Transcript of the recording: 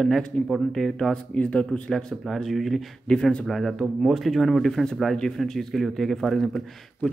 Next important task is the to select suppliers. Usually different suppliers, तो mostly जो है ना वो different suppliers different चीज़ के लिए होती है कि फॉर एग्जांपल कुछ।